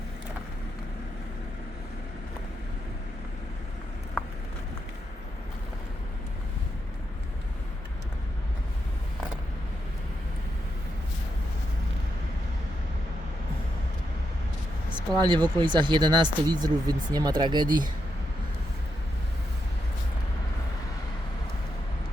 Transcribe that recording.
Spalanie w okolicach 11 litrów, więc nie ma tragedii.